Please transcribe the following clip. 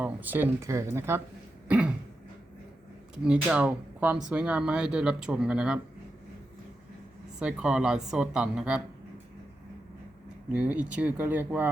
เช่นเคยนะครับ คลิปนี้จะเอาความสวยงามมาให้ได้รับชมกันนะครับ สร้อยคอลายโซ่ตันนะครับ หรืออีกชื่อก็เรียกว่า